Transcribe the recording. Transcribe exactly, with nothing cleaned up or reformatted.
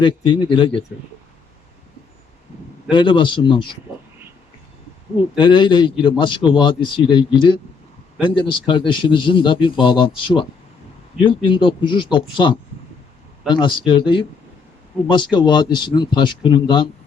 Gerektiğini dile getirdi. Değerli basın mensupları, bu dereyle ilgili, Maçka Vadisi ile ilgili bendeniz kardeşinizin de bir bağlantısı var. Yıl bin dokuz yüz doksan. Ben askerdeyim. Bu Maçka Vadisi'nin taşkınından